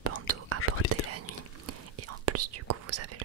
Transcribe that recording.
Bandeau à porter la nuit. Et en plus du coup vous avez le